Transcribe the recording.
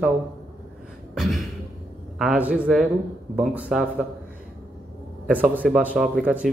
AG0, Banco Safra. É só você baixar o aplicativo.